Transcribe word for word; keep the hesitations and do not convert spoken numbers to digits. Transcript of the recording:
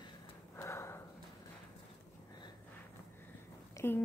A